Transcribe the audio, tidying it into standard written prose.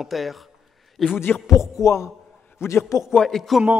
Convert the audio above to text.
Et vous dire pourquoi et comment.